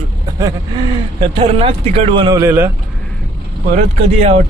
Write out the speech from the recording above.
खतरनाक तिखट बनवलेलं. परत कधी या.